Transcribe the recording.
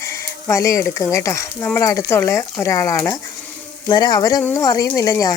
വലയെടുക്കും കേട്ടോ. നമ്മുടെ അടുത്തുള്ള ഒരാളാണ്. അന്നേരം അവരൊന്നും അറിയുന്നില്ല.